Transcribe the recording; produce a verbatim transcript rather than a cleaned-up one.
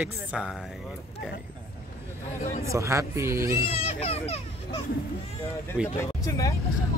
Excited, guys. So happy. Wait lang.